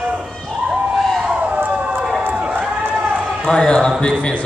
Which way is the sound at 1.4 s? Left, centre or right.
Right.